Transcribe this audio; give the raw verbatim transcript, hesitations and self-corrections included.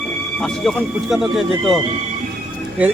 আসি যখন ফুচকা তো খেয়ে যেতে হবে।